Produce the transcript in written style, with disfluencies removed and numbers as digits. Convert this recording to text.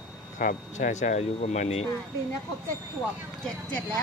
ครับ ใช่ใช่อายุประมาณนี้ ปีนี้ครบ7 ขวบ7แล้ว